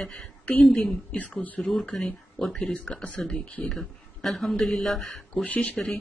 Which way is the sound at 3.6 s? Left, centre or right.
Centre.